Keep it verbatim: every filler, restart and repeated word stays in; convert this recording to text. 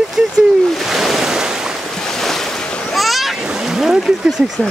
Qu'est-ce que c'est? Ah, qu'est-ce que c'est que ça?